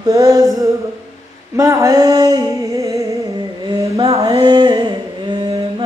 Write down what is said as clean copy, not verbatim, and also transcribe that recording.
تزبط معي معي.